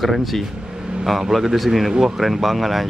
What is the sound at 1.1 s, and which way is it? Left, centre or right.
Speech, centre.